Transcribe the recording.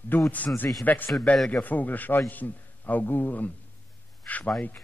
Duzen sich Wechselbälge, Vogelscheuchen, Auguren. Schweig.